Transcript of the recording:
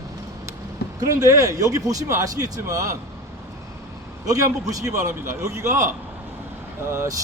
그런데 여기 보시면 아시겠지만 여기 한번 보시기 바랍니다. 여기가